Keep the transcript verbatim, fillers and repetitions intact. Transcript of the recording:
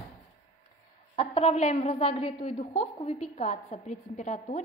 Отправляем в разогретую духовку выпекаться при температуре.